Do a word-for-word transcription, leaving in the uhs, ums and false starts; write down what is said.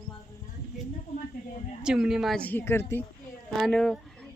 चिमणी माझी ही करती आणि.